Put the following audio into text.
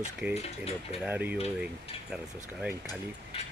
Que el operario de la refrescadora en Cali.